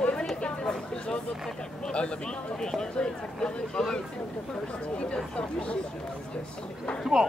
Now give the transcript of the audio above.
Two ball.